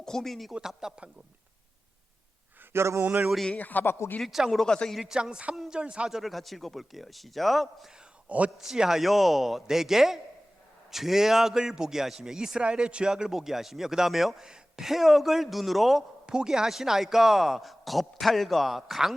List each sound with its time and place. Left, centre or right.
0.0 s speech: centre
2.7 s speech: right
3.0 s a sound: right
3.6 s speech: left
4.2 s a man's voice: centre
4.6 s speech: centre
4.9 s a man's voice: centre